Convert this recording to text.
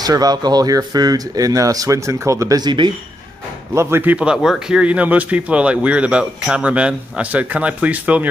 Serve alcohol here, food in Swinton called the Busy Bee. Lovely people that work here. You know, most people are like weird about cameramen. I said, can I please film your